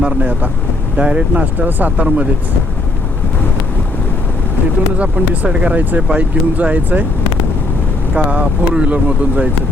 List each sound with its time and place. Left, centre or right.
0.0 s speech: right
1.5 s speech: right
4.9 s speech: right
8.1 s speech: right